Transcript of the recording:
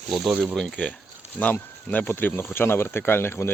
Плодові бруньки. Нам не потрібно, хоча на вертикальних вони.